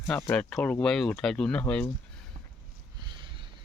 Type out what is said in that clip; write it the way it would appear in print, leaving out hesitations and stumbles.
આપણે થોડુંક વાવ્યું, જાજુ ન વાવ્યું.